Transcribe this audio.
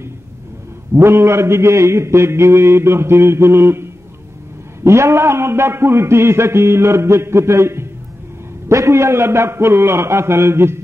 Bun lor jigéen yi teggi wey dox til fi nun. Yàlla nu dàkkul tiis ak i lor jëkk tey, te ku Yàlla dàkkul lor asal gis.